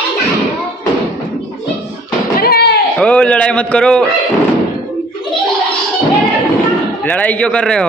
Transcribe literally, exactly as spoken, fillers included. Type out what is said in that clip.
ओ लड़ाई मत करो, लड़ाई क्यों कर रहे हो?